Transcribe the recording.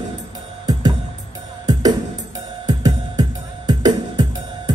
(no speech)